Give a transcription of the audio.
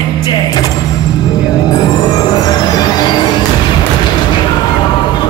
Day.